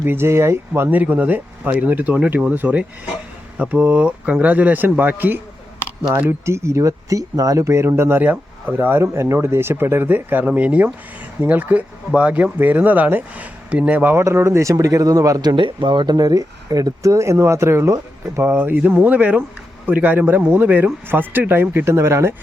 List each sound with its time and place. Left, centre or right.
0.0 s speech: right
0.7 s speech: right
6.4 s speech: right
8.2 s speech: right
14.3 s speech: right
18.4 s speech: right